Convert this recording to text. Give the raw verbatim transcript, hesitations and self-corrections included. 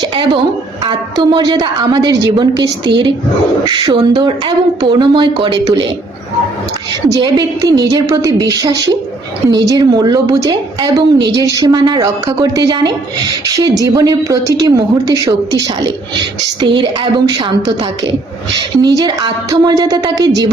এবং আত্মমর্যাদা আমাদের জীবনকে স্থির, সুন্দর এবং পূর্ণময় করে তোলে। যে ব্যক্তি নিজের প্রতি বিশ্বাসী, নিজের মূল্য বুঝে এবং নিজের সীমানা রক্ষা করতে জানে, সে জীবনের প্রতিটি মুহূর্তে শক্তিশালী, স্থির এবং শান্ত থাকে। নিজের আত্মমর্যাদা তাকে জীবন।